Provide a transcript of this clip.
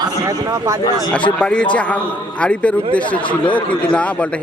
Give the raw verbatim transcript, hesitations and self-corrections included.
আসিফ বাড়িয়েছে, হাম- আরিফের উদ্দেশ্যে ছিল, কিন্তু না, বলটা।